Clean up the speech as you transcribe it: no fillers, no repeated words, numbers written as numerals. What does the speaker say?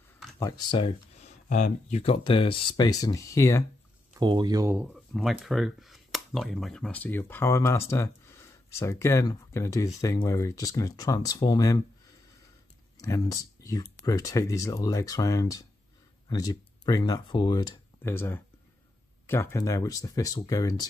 Like so. You've got the space in here for your micro, not your Micromaster, your Powermaster. So again, we're going to do the thing where we're just going to transform him, and you rotate these little legs round, and as you bring that forward, there's a gap in there which the fist will go into.